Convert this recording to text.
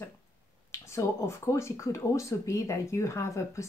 So of course, it could also be that you have a